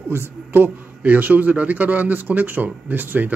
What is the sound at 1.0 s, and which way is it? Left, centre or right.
Speech, right.